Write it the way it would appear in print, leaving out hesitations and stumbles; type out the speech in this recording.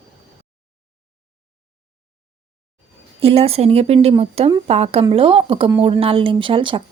ఇలా శనగపిండి మొత్తం పాకంలో ఒక 3-4 నిమిషాలు.